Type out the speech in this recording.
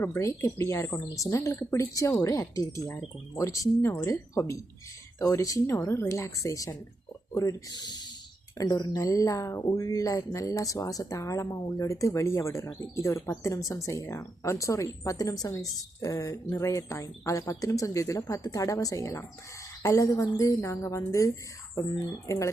ஒரு பிரேக் எப்படியா இருக்கணும்னு சொன்னால், எங்களுக்கு பிடிச்ச ஒரு ஆக்டிவிட்டியாக இருக்கணும். ஒரு சின்ன ஒரு ஹொபி, ஒரு சின்ன ஒரு ரிலாக்ஸேஷன், ஒரு நல்லா சுவாசத்தை ஆழமாக உள்ளெடுத்து வெளியே விடுறது. இது ஒரு 10 நிமிஷம் செய்யலாம். சாரி, 10 நிமிஷம் இஸ் நிறைய டைம். அதை 10 நிமிஷம் செய்யறதுல 10 தடவை செய்யலாம். அல்லது வந்து நாங்கள் வந்து எங்களுக்கு.